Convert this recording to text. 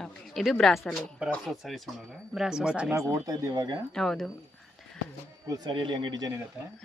ಇದು ಬ್ರಾಸಲ್ಲಿ. Brasso saris madam. ತುಂಬಾ ಚೆನ್ನಾಗಿ ಓಡ್ತಾ ಇದೆ ಇವಾಗ. ಹೌದು. ಫುಲ್ ಸ್ಯಾರಿಯಲ್ಲಿ ಹಂಗೆ ಡಿಸೈನ್ ಇರುತ್ತೆ.